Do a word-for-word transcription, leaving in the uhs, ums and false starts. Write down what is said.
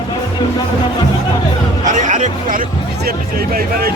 আরে আরে একটু, আরে পিছিয়ে পিছিয়ে, এইবার এইবার।